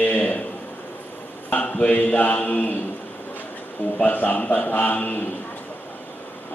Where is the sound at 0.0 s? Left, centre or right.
Left.